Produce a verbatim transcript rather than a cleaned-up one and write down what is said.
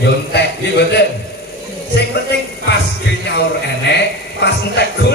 Yo entek, nggih mboten? Sing penting pas ge nyaur enek, pas entek.